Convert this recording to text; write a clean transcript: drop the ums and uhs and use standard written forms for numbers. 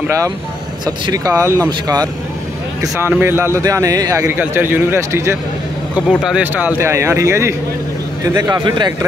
राम, सत श्री अकाल, नमस्कार। किसान मेला लुधियाने एग्रीकल्चर यूनिवर्सिटी च कुबोटा दे स्टाल ते आए आं, ठीक ऐ जी। ते इं'दे काफी ट्रैक्टर।